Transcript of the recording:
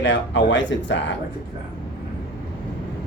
แล้วเอาไว้ศึกษา ไว้ศึกษา